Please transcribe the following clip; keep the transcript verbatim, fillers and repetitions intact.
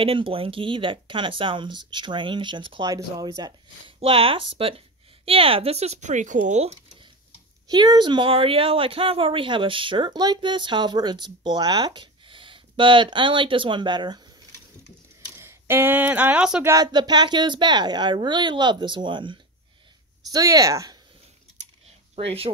And Blinky. That kind of sounds strange since Clyde is always at last, but yeah, this is pretty cool. Here's Mario. I kind of already have a shirt like this, however, it's black, but I like this one better. And I also got the Pack is Bag. I really love this one. So yeah, pretty sure.